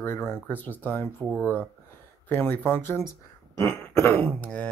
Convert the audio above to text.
Right around Christmas time for family functions.